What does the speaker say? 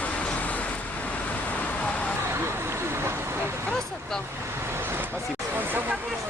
Красота. Спасибо.